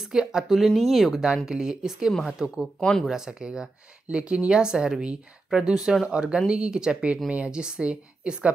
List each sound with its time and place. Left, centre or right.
0.0 s speech: centre
1.4 s speech: centre
2.8 s speech: centre
3.1 s speech: centre